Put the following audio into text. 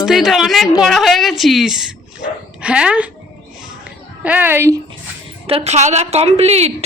তুই তো অনেক বড় হয়ে গেছিস। হ্যাঁ, এই তোর খাওয়া দাওয়া কমপ্লিট?